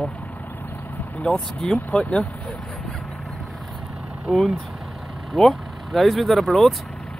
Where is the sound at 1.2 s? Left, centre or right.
Centre.